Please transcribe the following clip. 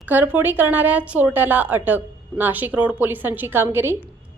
घरफोडी करणाऱ्या चोरट्याला अटक. नाशिक रोड पोलिसांची कामगिरी.